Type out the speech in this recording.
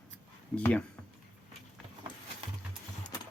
Є.